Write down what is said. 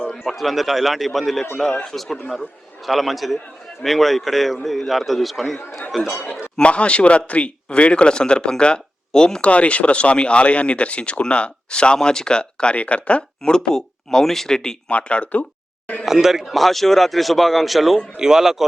భక్తులందరికీ ఎలాంటి ఇబ్బంది లేకుండా చూసుకుంటున్నారు. చాలా మంచిది. మేము కూడా ఇక్కడే ఉండి జాగ్రత్త చూసుకొని వెళ్దాం. మహాశివరాత్రి వేడుకల సందర్భంగా ఓంకారేశ్వర స్వామి ఆలయాన్ని దర్శించుకున్న సామాజిక కార్యకర్త ముడుపు మౌనిష్ రెడ్డి మాట్లాడుతూ, అందరికి మహాశివరాత్రి శుభాకాంక్షలు. ఇవాళ.